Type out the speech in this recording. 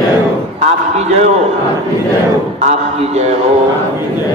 आपकी जय हो, आपकी जय हो।